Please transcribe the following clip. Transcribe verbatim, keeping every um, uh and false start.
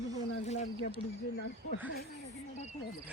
நான் கிளம்பிக்க பிடிச்சி நான்.